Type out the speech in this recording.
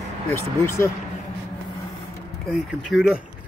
There's the booster. Okay, computer.